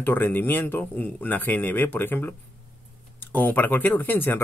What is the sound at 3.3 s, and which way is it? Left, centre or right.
Speech, left.